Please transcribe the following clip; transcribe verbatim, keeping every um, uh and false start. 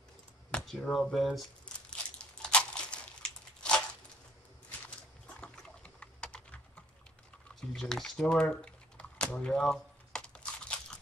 Ichiro Biz. T J Stewart, Oriel.